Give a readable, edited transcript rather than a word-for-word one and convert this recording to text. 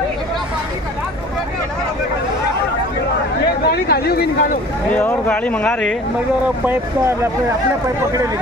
ये गाड़ी खाली होगी, निकालो। ये और गाड़ी मंगा रहे। मगर पाइप का अपने पाइप पकड़े।